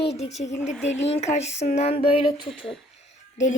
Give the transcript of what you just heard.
Şekilde deliğin karşısından böyle tutun.